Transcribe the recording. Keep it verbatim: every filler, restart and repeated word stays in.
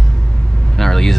Not really use